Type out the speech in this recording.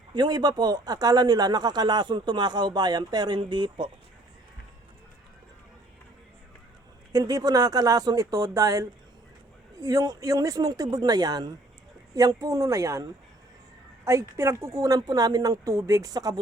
Yung iba po, akala nila nakakalason ito, mga kaubayan, pero hindi po. Hindi po nakakalason ito dahil yung mismong tibig na yan, yung puno na yan, ay pinagkukunan po namin ng tubig sa kabundukan.